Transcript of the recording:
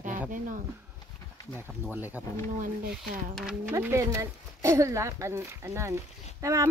นะครับ แน่นอน แม่คำนวณเลยครับผม คำนวณเลยค่ะ วันนี้ มันเป็นอัน หลักอันนั้น แต่ว่า